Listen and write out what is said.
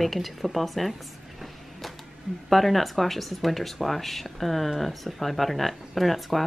Make into football snacks. Butternut squash, this is winter squash, so it's probably butternut squash.